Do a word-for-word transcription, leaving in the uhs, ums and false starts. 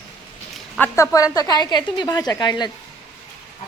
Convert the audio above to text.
आतापर्यंत काय काय तुम्ही भाज्या काढल्यात?